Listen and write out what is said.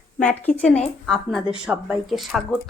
Mat কিচেনে আপনাদের সবাইকে স্বাগত।